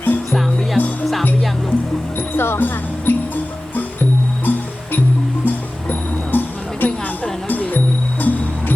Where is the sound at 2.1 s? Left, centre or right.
Left.